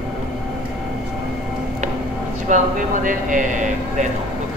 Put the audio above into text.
一番上まで、クレーンの。